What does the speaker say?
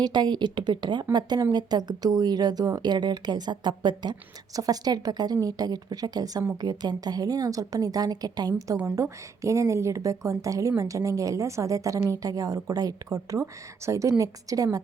ನೀಟಾಗಿ ಇಟ್ಬಿಟ್ರೆ ಮತ್ತೆ ನಮಗೆ ತೆಗೆದು ಇಡೋದು ಎರಡೆರಡು ಕೆಲಸ ತಪ್ಪುತ್ತೆ. ಸೊ ಫಸ್ಟೇ ಇಡಬೇಕಾದ್ರೆ ನೀಟಾಗಿ ಇಟ್ಬಿಟ್ರೆ ಕೆಲಸ ಮುಗಿಯುತ್ತೆ ಅಂತ ಹೇಳಿ ನಾನು ಸ್ವಲ್ಪ ನಿಧಾನಕ್ಕೆ ಟೈಮ್ ತೊಗೊಂಡು ಏನೇನು ಎಲ್ಲಿ ಇಡಬೇಕು ಅಂತ ಹೇಳಿ ಮಂಜಣ್ಣಂಗೆ ಹೇಳಿದೆ. ಸೊ ಅದೇ ಥರ ನೀಟಾಗಿ ಅವರು ಕೂಡ ಇಟ್ಕೊಟ್ರು. ಸೊ ಇದು ನೆಕ್ಸ್ಟ್ ಡೇ.